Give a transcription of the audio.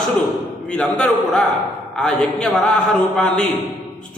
వీళ్ళందరూ కూడా ఆ యజ్ఞ వరాహ రూపాన్ని.